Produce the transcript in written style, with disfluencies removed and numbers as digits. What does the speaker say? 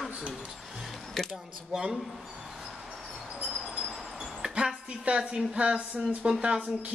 Go down to 1. Capacity 13 persons, 1,000.